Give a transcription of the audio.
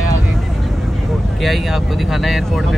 क्या ही आपको दिखाना है एयरपोर्ट पे।